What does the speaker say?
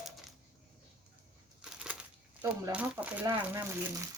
ต้มแล้วเราก็ไปล้างน้ำเย็น